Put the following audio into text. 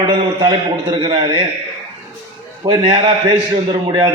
ஒரு தலைப்பு கொடுத்துருக்கிறாரு. போய் நேராக பேசிட்டு வந்துட முடியாது.